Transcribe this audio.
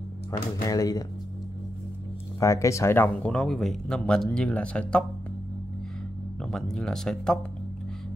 Khoảng 12 ly đó. Và cái sợi đồng của nó quý vị, nó mịn như là sợi tóc, nó mịn như là sợi tóc.